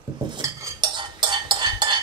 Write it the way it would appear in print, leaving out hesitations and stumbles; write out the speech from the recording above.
(no speech)